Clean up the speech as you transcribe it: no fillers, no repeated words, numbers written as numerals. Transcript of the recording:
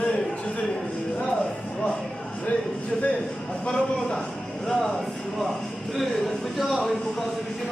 Три, чотири, раз, два, три, чотири. А тепер робимо так. Раз, два, три. Так витягуємо, показуємо, які.